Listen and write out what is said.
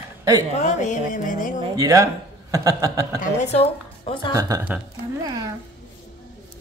Ê. Có mẹ để con. Gì đó? Tặng cái xuống. Ủa sao? Nào.